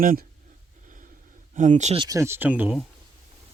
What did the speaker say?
한 70cm 정도.